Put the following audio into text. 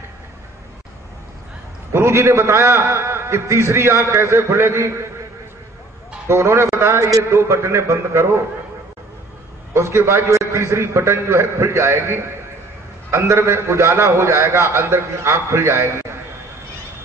गुरुजी ने बताया कि तीसरी आंख कैसे खुलेगी, तो उन्होंने बताया ये दो बटनें बंद करो, उसके बाद जो है तीसरी बटन जो है खुल जाएगी, अंदर में उजाला हो जाएगा, अंदर की आंख खुल जाएगी।